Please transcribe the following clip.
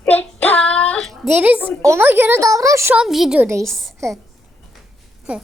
Deniz, ona göre davran, şu an videodayız. Heh.